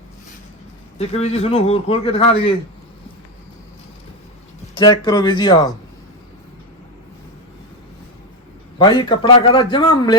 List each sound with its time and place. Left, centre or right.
0.9 s a man's voice: centre
4.7 s a man's voice: centre
8.8 s a man's voice: centre